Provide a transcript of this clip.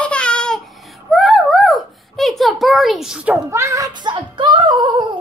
Woo-woo! It's a Bernie Strikes a go!